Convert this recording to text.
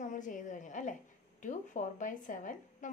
നമ്മൾ ചെയ്ത് കഴിഞ്ഞു അല്ലേ? 2 4 by 7.